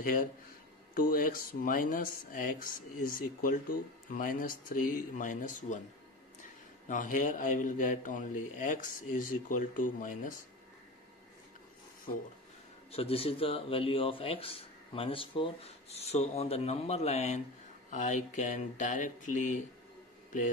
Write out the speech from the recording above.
Here 2x minus x is equal to minus 3 minus 1. Now here I will get only x is equal to minus 4. So this is the value of x, minus 4. So on the number line I can directly place.